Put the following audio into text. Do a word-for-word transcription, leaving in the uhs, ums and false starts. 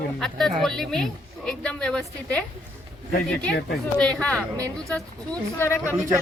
आत्ताच बोलली मी, एकदम व्यवस्थित आहे. ठीक आहे. ते हा मेंदूचा सूज जरा कमी.